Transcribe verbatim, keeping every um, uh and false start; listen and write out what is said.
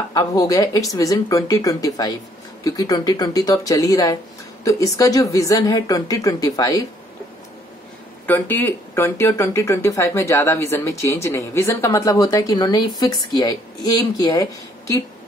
अब हो गया it's vision twenty twenty five, क्योंकि ट्वेंटी ट्वेंटी तो अब चल ही रहा है। तो इसका जो विजन है twenty twenty five, twenty twenty और twenty twenty five में ज्यादा विजन में चेंज नहीं। विजन का मतलब होता है कि इन्होंने ये फिक्स किया है, एम किया है कि।